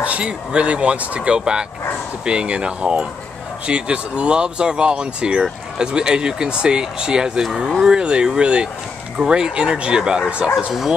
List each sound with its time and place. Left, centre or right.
0.0 s speech: right; by 11.0 s centre